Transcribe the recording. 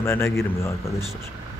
Girmiyor arkadaşlar.